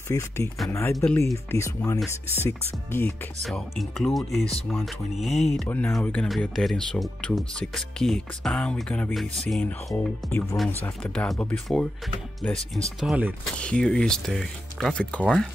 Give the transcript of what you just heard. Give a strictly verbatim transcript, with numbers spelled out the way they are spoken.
fifty, and I believe this one is six gig. So include is one twenty-eight, but now we're gonna be updating so to six gigs, and we're gonna be seeing how it runs after that. But before, let's install it. Here is the graphic card.